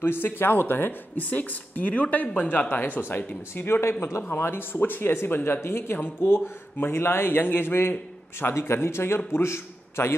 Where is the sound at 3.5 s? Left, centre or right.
Left.